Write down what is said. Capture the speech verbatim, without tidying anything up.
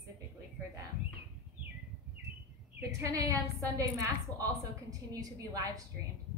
Specifically for them. The ten A M Sunday Mass will also continue to be live streamed.